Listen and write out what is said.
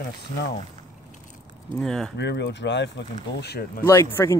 Gonna snow. Yeah. Rear wheel drive fucking bullshit. Like freaking.